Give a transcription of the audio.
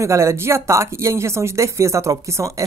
Galera, de ataque e a injeção de defesa, tá, tropa? Que são